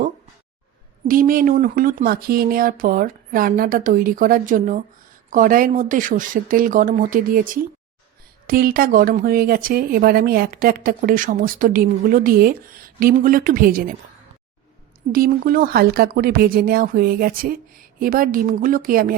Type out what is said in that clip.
ডিমে নুন হলুদ মাখিয়ে নেওয়ার পর রান্নাটা তৈরি করার জন্য কড়াইয়ের মধ্যে সর্ষের তেল গরম হতে দিয়েছি। তেলটা গরম হয়ে গেছে। এবার আমি একটা একটা করে সমস্ত ডিমগুলো দিয়ে ডিমগুলো একটু ভেজে নেব। ডিমগুলো হালকা করে ভেজে নেওয়া হয়ে গেছে। এবার ডিমগুলোকে আমি